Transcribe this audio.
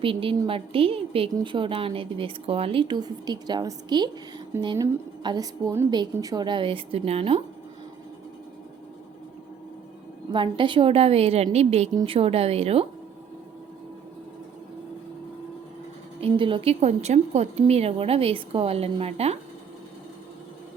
పిండిని బట్టి baking soda అనేది వేసుకోవాలి. 250 గ్రామ్స్కి నేను అర spoon baking soda వేస్తున్నాను. వంట సోడా వేరండి, బేకింగ్ సోడా వేరు. ఇందులోకి కొంచెం కొత్తిమీర కూడా వేసుకోవాలన్నమాట.